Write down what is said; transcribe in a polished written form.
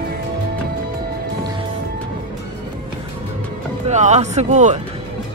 うわー、すごい。